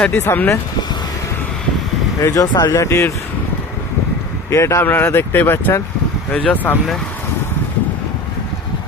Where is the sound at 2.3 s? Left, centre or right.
Left.